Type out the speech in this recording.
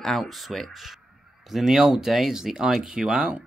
Out switch. Because in the old days, the IQ out